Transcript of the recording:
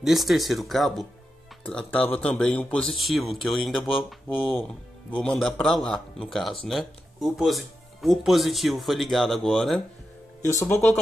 Nesse terceiro cabo tava também o positivo, que eu ainda vou mandar para lá, no caso, né? O positivo foi ligado agora. Eu só vou colocar